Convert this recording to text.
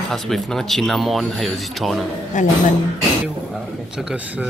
它是 with 那个 cinnamon 还有 citron。 lemon。这个是。